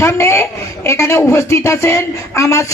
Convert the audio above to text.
সামনে এখানে উপস্থিত আছেন আমার।